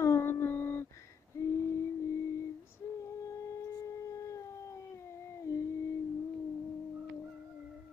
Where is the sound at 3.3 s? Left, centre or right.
Left.